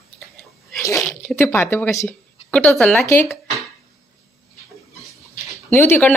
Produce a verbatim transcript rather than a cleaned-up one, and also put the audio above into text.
ते पाहते बघ कशी. कुठं चालला केक? नेऊ तिकडनं.